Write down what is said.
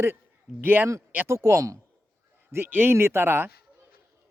জ্ঞান এত কম যে এই নেতারা।